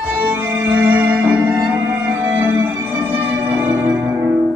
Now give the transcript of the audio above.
(no speech)